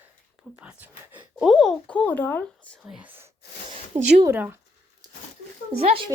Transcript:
Popatrzmy. O, koral. Co jest? Dziura. Zaświeć.